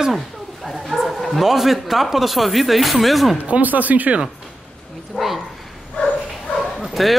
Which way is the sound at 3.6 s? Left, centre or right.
Right.